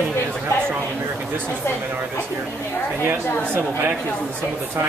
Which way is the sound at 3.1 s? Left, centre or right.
Right.